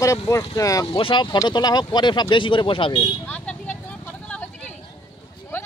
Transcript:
করে বসাও, ফটো তোলা হোক, পরে সব বেশি করে বসাবে। আচ্ছা ঠিক আছে, তোমার ফটো তোলা হয়েছে কি?